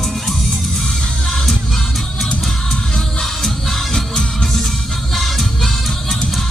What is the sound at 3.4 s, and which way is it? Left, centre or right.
Music, centre.